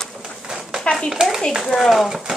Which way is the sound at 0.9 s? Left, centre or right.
Left.